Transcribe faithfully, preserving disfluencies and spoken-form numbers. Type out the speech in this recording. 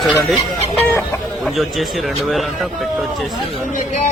చూడండి, పుంజు వచ్చేసి రెండు వేలు అంట, పెట్ట వచ్చేసి.